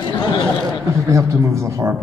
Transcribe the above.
Because we have to move the harp.